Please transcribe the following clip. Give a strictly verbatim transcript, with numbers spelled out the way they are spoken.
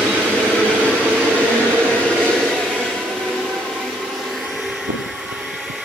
(no speech)